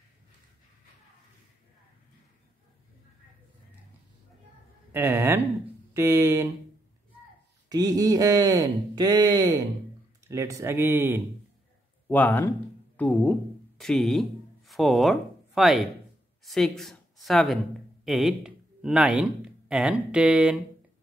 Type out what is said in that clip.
And 10. T-E-N, 10. Let's again. 1, 2, 3, 4, 5, 6, 7, 8, 9 and 10.